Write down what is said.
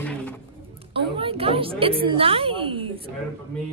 Oh my gosh, it's nice. Help me.